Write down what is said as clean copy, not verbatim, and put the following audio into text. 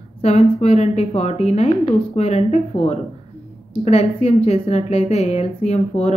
7 square అంటే 49, 2 square అంటే 4. ఇక్కడ ఎల్సిఎం చేసినట్లయితే ఎల్సిఎం 4.